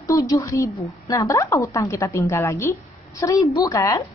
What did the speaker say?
7.000. Nah, berapa hutang kita tinggal lagi? 1.000 kan?